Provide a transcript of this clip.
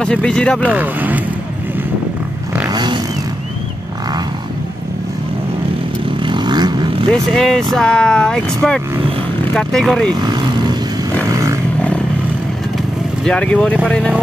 Si BGW. This is expert category. JR Giboni pa rin ang